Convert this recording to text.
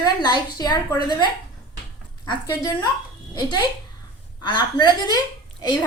Like share করে দেবেন। আজকের জন্য এটাই। আর আপনারা যদি এই